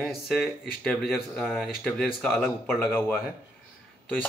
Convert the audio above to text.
इससे स्टेबलाइजर इसका अलग ऊपर लगा हुआ है, तो इसे।